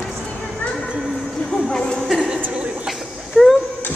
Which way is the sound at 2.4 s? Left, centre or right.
Right.